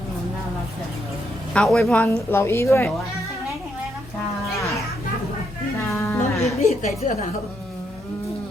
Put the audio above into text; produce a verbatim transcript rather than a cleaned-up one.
น่ารักจังเลย เอาอวยพรเราอีด้วย แข็งแรงแข็งแรงนะ ค่ะ ค่ะ น้องอินดี้ใส่เสื้อหนาว อืม